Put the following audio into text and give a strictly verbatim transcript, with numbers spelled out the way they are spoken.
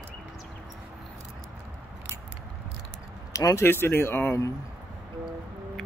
I don't taste any um.